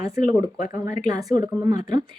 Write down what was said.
ക്ലാസ്സുകൾ കൊടുക്കുക, കൗമാര ക്ലാസ് കൊടുക്കുമ്പോൾ മാത്രം.